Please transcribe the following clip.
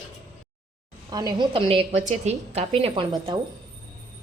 અને હું તમને એક વચ્ચેથી કાપીને પણ બતાવું.